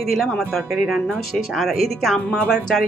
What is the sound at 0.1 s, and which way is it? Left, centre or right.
Speech, centre.